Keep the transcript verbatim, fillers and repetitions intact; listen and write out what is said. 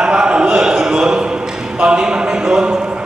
ว่า over คือล้น ตอนนี้มันไม่ล้น